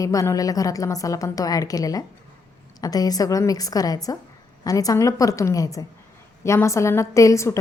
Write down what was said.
बनवलेला घरातला मसाला पण तो ॲड केलेला आहे. आता हे सगळं मिक्स करायचं आणि चांगलं परतून घ्यायचं आहे. या मसाल्यांना तेल सुट.